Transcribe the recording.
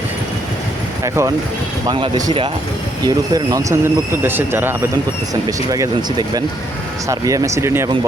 এখন বাংলাদেশিরা ইউরোপের নন সেনজেনভুক্ত দেশে যারা আবেদন করতেছেন, বেশিরভাগ এজেন্সি দেখবেন সার্বিয়া, মেসিডোনিয়া এবং